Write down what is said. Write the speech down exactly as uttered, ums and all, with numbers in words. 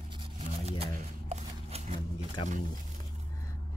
Mà bây giờ mình vừa cầm.